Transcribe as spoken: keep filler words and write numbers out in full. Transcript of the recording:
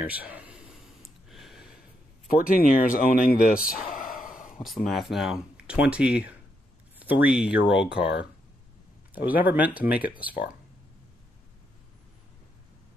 Years. fourteen years owning this, what's the math now? twenty-three year old car that was never meant to make it this far.